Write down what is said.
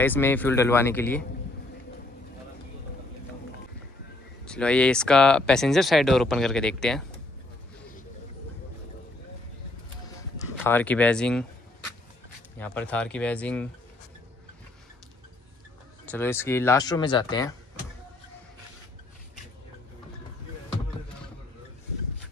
इसमें फ्यूल डलवाने के लिए। चलो ये इसका passenger side door open करके देखते हैं। थार की बैजिंग, यहाँ पर थार की बैजिंग। चलो इसकी लास्ट रो में जाते हैं।